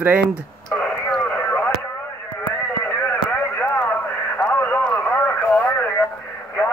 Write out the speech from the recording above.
Friend. Roger, roger, man, you're doing a great job. I was on the vertical earlier. Got